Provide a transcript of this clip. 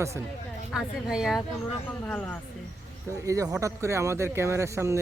আছেন? আছে ভাইয়া, কোনো রকম ভালো আছে। তো এই যে হঠাৎ করে আমাদের ক্যামেরার সামনে।